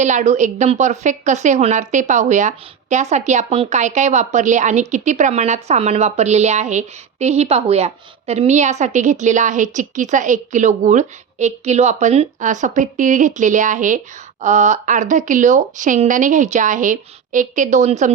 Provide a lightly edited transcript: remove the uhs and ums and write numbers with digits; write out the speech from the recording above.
लाडू एकदम परफेक्ट कसे होणार ते पाहूया. त्यासाठी आपण काय काय वापरले आणि किती प्रमाणात सामान वापरलेले आहे तेही पाहूया. तर मी यासाठी घेतलेला आहे चिक्कीचा 1 किलो गूळ, 1 किलो आपण सफेद तीळ घेतलेले आहे, अर्धा किलो शेंगदाणे घ्यायचे आहे, 1 ते 2 चमचे.